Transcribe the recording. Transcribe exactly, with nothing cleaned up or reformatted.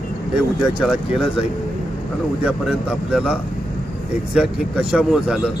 हे उद्याच्याला केलं जाईल आणि उद्यापर्यंत आपल्याला एक्झॅक्ट हे कशामुळे झालं.